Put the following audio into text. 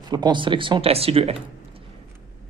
في ال construction تاع C de f.